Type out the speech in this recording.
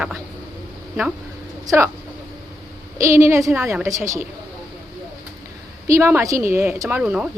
ပါနော်။ဆိုတော့အေးအနေနဲ့စဉ်းစားကြမှာတစ်ချက်ရှိတယ်။ပြည်ပမှာရှိနေတဲ့ကျမတို့နော်။